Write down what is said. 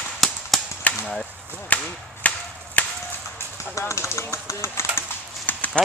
Nice. I found the king stick.